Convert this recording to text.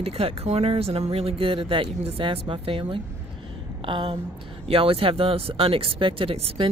To cut corners, and I'm really good at that. You can just ask my family. You always have those unexpected expenses.